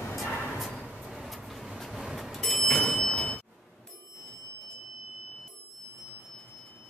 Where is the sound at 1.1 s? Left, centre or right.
Centre.